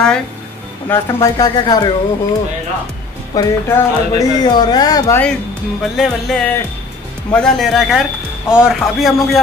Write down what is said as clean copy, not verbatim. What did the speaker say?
है। नाश्ता में भाई क्या क्या खा रहे हो? ओहो, पराठा रबड़ी और है भाई, बल्ले बल्ले मज़ा ले रहा है। खैर, और अभी हम लोग।